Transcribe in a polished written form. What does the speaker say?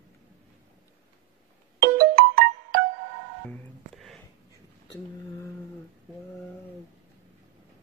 Wow.